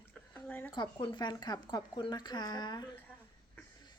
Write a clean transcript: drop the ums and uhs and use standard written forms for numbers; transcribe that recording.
อะไรนะ ขอบคุณแฟนคลับขอบคุณนะคะ ขอบคุณค่ะ